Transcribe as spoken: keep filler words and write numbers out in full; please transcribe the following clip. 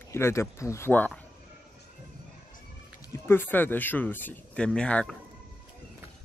Il a des pouvoirs. Il peut faire des choses aussi, des miracles.